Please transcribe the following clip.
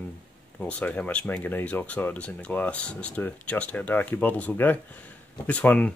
Also how much manganese oxide is in the glass as to just how dark your bottles will go. This one